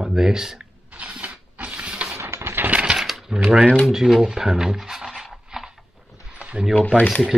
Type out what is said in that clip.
Like this, round your panel, and you're basically